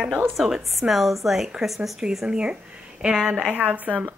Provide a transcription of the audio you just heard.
Candle, so it smells like Christmas trees in here. And I have some